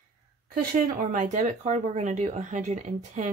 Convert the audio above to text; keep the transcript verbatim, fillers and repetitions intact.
Cushion or my debit card, we're gonna do a hundred and ten.